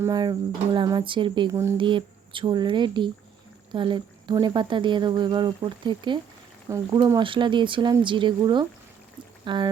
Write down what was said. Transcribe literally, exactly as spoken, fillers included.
আমার ভোলা মাছের বেগুন দিয়ে ঝোল রেডি। তাহলে ধনে পাতা দিয়ে দেবো এবার ওপর থেকে। গুঁড়ো মশলা দিয়েছিলাম জিরে গুঁড়ো আর।